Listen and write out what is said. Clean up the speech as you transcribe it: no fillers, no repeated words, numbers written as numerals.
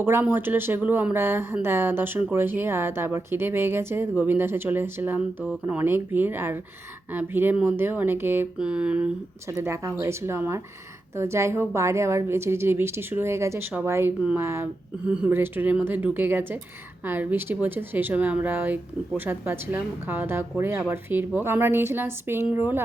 Programme হচ্ছিলো সেগুলো আমরা দর্শন করেছি। আর তারপর খিদে পেয়ে গেছে, গোবিন্দাসে চলে এসেছিলাম। তো ওখানে অনেক ভিড়, আর ভিড়ের মধ্যেও অনেকে সাথে দেখা হয়েছিল আমার। তো যাই হোক, বাইরে আবার ঝিরিঝিরি বৃষ্টি শুরু হয়ে গেছে, সবাই রেস্টুরেন্টের মধ্যে ঢুকে গেছে আর বৃষ্টি পড়ছে। সেই সময় আমরা ওই প্রসাদ পাচ্ছিলাম, খাওয়া দাওয়া করে আবার ফিরবো। আমরা নিয়েছিলাম স্প্রিং রোল।